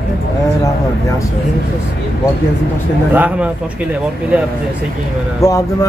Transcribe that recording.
Rahmat, yaxshi. Borib kelsin Toshkentdan. Rahmat, Toshkentga borib kelyapmiz sekin mana. Bu.